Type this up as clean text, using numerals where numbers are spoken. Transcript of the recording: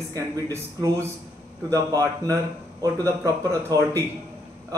Can be disclosed to the partner or to the proper authority.